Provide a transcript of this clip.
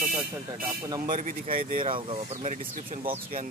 Consultant, आपको number भी दिखाई दे रहा होगा वहाँ पर मेरे डिस्क्रिप्शन बॉक्स के अंदर।